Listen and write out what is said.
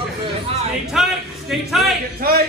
Stay tight! Stay tight! Get tight!